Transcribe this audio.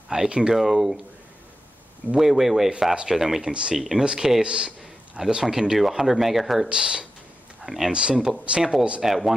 It can go way, way, way faster than we can see. In this case, this one can do 100 megahertz and samples at 1